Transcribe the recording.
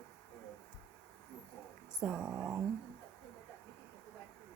2